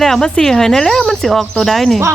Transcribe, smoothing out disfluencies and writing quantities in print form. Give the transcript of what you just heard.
แล้วมาซี้ให้แหน่แล้วมันสิออกตัวใดนี่